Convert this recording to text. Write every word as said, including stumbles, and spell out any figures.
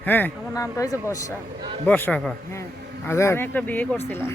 হ্যাঁ। আমার নামটা হয়েছে বর্ষা। বর্ষা আপা। হ্যাঁ। আচ্ছা। আমি একটা বিয়ে করছিলাম।